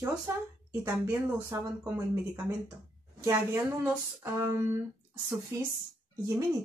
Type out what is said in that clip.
Y también lo usaban como el medicamento. Que habían unos sufís yemenitas.